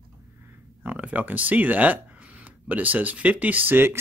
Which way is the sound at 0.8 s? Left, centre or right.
Right.